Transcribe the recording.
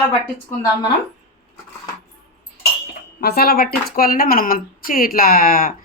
పట్టించుకుందాం మనం. మసాలా పట్టించుకోవాలంటే మనం మంచి ఇట్లా.